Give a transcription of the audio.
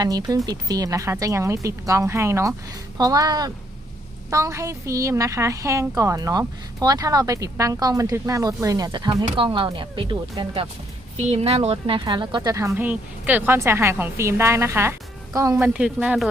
อันนี้เพิ่งติดฟิล์มนะคะ จะยังไม่ติดกล้องให้เนาะเพราะว่า ต้องให้ฟิล์มนะคะ แห้งก่อนเนาะเพราะว่าถ้าเราไปติดตั้งกล้องบันทึกหน้ารถเลยเนี่ยจะทำให้กล้องเราเนี่ยไปดูดกันกับฟิล์มหน้ารถนะคะ แล้วก็จะทำให้เกิดความเสียหายของฟิล์มได้นะคะ กล้องบันทึกหน้ารถ